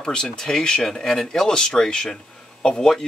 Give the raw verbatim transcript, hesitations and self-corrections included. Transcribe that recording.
Representation and an illustration of what you